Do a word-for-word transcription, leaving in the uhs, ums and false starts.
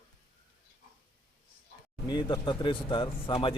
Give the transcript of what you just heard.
मी दत्तात्रय सुतार, सामाजिक.